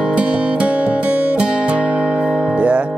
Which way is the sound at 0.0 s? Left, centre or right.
Right.